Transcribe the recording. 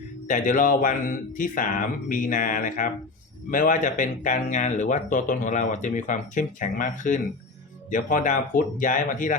แต่เดี๋ยวรอวันที่3มีนานะครับ ไม่ว่าจะเป็นการงานหรือว่าตัวตนของเราจะมีความเข้มแข็งมากขึ้น เดี๋ยวพอดาวพุธย้ายมาที่รา